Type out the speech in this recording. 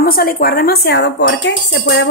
Vamos a licuar demasiado porque se puede